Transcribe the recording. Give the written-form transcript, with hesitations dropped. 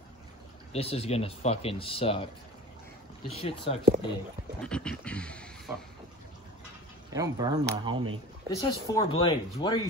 This is gonna fucking suck. This shit sucks dick. Fuck. They don't burn my homie. This has 4 blades. What are you